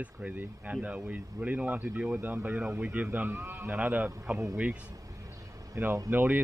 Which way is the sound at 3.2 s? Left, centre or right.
Right.